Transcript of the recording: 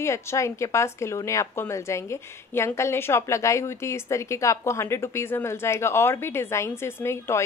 अच्छा इनके पास खिलौने आपको मिल जाएंगे। ये अंकल ने शॉप लगाई हुई थी। इस तरीके का आपको 100 रुपीज़ में मिल जाएगा। और भी डिज़ाइन इसमें टॉय।